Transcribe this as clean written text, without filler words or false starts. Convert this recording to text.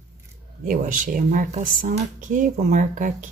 Eu achei a marcação aqui, vou marcar aqui.